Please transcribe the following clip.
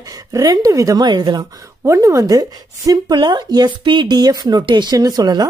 ரெண்டு விதமாக எழுதலாம். ஒன்று வந்து சிம்பிளாக SPDF notation சொல்லலாம்.